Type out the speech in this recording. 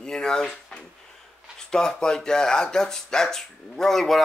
You know, stuff like that. That's really what